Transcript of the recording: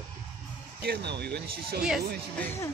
Here now, when she saw you and she made.